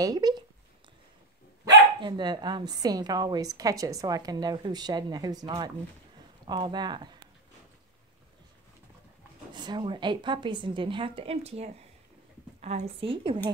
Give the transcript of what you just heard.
Baby. In the sink, I always catch it so I can know who's shedding and who's not and all that. So we're 8 puppies and didn't have to empty it. I see you,